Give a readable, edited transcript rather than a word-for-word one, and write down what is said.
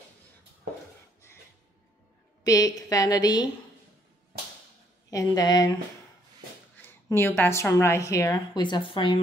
Big vanity, and then new bathroom right here with a frame.